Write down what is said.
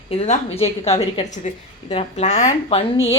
இதுதான் விஜய்க்கு காவேரி கிடச்சிது. இதை நான் பிளான் பண்ணியே.